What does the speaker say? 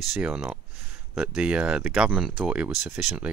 or not, but the government thought it was sufficiently